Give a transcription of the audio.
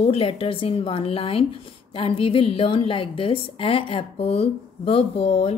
Letters in one line, and we will learn like this: A apple, B ball,